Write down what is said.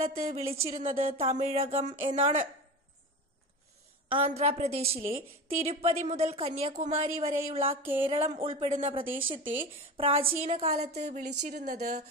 വിളിച്ചിരുന്നത് തമിഴകം എന്നാണ്. ആന്ധ്രാപ്രദേശിലെ തിരുപ്പതി മുതൽ കന്യാകുമാരി വരെയുള്ള കേരളം ഉൾപ്പെടുന്ന പ്രദേശത്തെ പ്രാചീന കാലത്ത് വിളിച്ചിരുന്നത്